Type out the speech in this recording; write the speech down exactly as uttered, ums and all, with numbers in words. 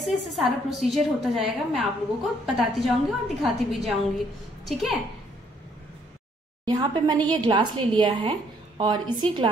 जैसे जैसे सारा प्रोसीजर होता जाएगा मैं आप लोगों को बताती जाऊंगी और दिखाती भी जाऊंगी, ठीक है। यहाँ पे मैंने ये ग्लास ले लिया है और इसी ग्लास।